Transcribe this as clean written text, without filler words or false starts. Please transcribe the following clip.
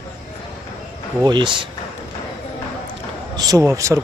वो इस शुभ अवसर।